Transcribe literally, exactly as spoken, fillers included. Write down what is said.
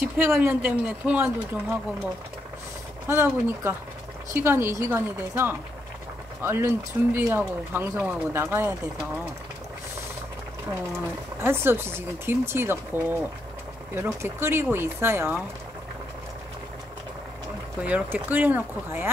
집회 관련 때문에 통화도 좀 하고 뭐 하다 보니까 시간이 이 시간이 돼서 얼른 준비하고 방송하고 나가야 돼서 어, 할 수 없이 지금 김치 넣고 요렇게 끓이고 있어요. 요렇게 끓여놓고 가야.